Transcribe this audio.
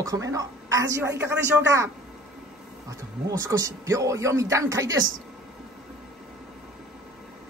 お米の味はいかがでしょうか。あともう少し秒読み段階です。